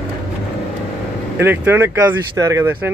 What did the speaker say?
Elektronik gaz işte arkadaşlar.